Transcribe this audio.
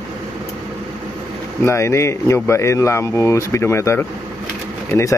Nah, ini nyobain lampu speedometer. Ini saya